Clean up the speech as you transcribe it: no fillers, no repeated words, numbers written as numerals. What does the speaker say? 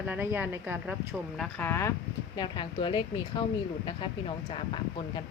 ารณญาณในการรับชมนะคะ แนวทางตัวเลขมีเข้ามีหลุดนะคะ พี่น้องจ๋าปะปนกัน